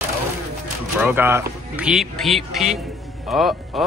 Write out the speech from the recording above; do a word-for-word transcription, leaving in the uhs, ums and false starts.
Bro got peep, peep, peep. Up, up.